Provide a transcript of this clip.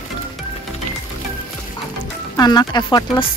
Anak effortless.